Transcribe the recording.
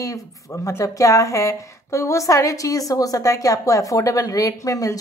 मतलब क्या है, तो वो सारे चीज़ हो सकता है कि आपको अफोर्डेबल रेट में मिल।